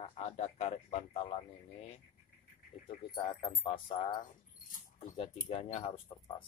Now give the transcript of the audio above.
Ada karet bantalan ini, itu kita akan pasang, tiga-tiganya harus terpasang.